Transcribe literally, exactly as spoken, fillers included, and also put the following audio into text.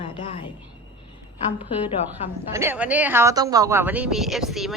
ได้ อำเภอดอกคำใต้ วันนี้วันนี้เราต้องบอกว่าวันนี้มี FC มา